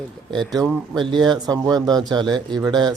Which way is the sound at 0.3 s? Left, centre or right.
Centre.